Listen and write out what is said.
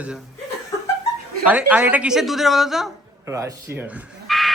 আরে আর এটা কিসের দুধের বলো তো? রাশিয়ান।